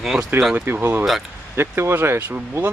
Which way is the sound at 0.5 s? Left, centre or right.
Right.